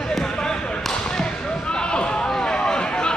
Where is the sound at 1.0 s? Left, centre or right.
Left.